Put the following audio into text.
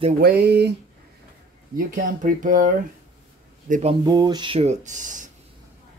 The way you can prepare the bamboo shoots.